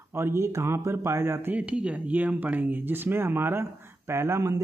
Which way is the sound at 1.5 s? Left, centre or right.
Centre.